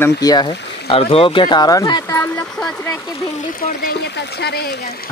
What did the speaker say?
किया है और धूप के कारण तो हम लोग सोच रहे हैं कि भिंडी फोड़ देंगे तो अच्छा रहेगा।